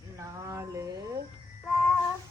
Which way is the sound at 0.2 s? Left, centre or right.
Centre.